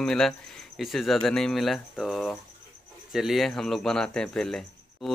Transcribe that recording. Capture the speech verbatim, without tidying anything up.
मिला, इससे ज़्यादा नहीं मिला। तो चलिए हम लोग बनाते हैं पहले। तो।